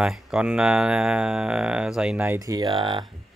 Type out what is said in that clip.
Con giày này thì.